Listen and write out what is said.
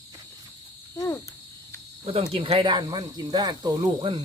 ก็ต้องกินไข่ด้านมันกินด้านโตลูกมัน